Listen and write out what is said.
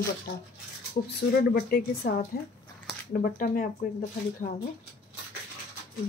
दुपट्टा खूबसूरत दुपट्टे के साथ है। दुपट्टा मैं आपको एक दफ़ा दिखा दूँ।